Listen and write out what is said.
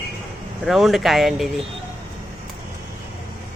Round కాయ అండి ఇది.